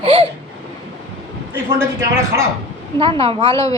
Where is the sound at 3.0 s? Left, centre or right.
Right.